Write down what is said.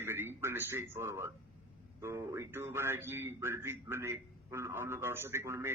মানে straight forward. তো একটু মানে কি মানে অন্য কারোর সাথে কোনো মেয়ে।